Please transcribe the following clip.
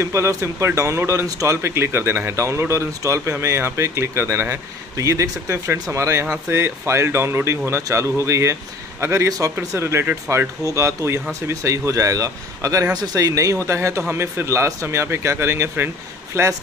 Simple और simple download और install पे क्लिक कर देना है। डाउनलोड और इंस्टॉल पे हमें यहाँ पे क्लिक कर देना है। तो ये देख सकते हैं फ्रेंड्स, हमारा यहाँ से फाइल डाउनलोडिंग होना चालू हो गई है। अगर ये सॉफ्टवेयर से रिलेटेड फॉल्ट होगा तो यहाँ से भी सही हो जाएगा। अगर यहाँ से सही नहीं होता है तो हमें फिर लास्ट हम यहाँ पे क्या करेंगे फ्रेंड, फ्लैश।